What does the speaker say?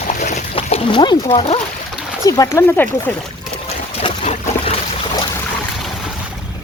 అమ్మో, ఇంక వాటర్ బట్టలన్నీ తడిపేశాడు.